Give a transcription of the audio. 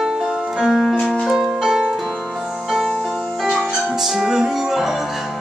Turn around.